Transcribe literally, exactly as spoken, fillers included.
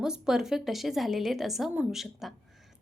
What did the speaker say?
Perfect असे झालेले आहेत असं म्हणू शकता.